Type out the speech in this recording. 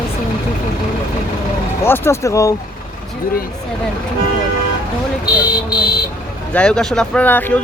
724885110। আস্তে আস্তে কও। 0724885110। যাই হোক, আসলে আপনারা কেউ।